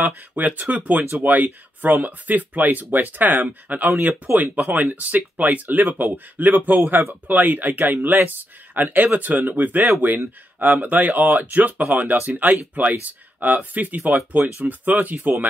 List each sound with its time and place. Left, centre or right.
0.4 s speech: right